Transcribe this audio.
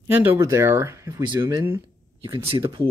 And over there, if we zoom in, you can see the pool.